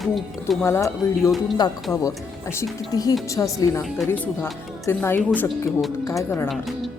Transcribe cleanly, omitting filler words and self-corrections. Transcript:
रूप तुम्हाला व्हिडिओतून दाखवावं अशी कितीही इच्छा असली ना तरीसुद्धा ते नाही होऊ शक्य होत. काय करणार?